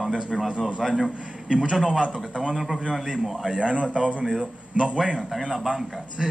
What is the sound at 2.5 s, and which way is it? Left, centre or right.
A man's voice, centre.